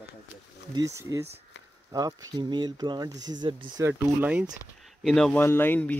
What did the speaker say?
This is a female plant. These are two lines. In a one line we